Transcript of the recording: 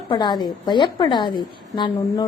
பயப்படாதே, பயப்படாதே, நான் உன்னோடு.